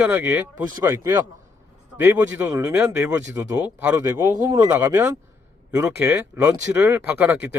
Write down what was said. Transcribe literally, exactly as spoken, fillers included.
편하게 볼 수가 있고요. 네이버 지도 누르면 네이버 지도도 바로 되고 홈으로 나가면 이렇게 런치를 바꿔놨기 때문에.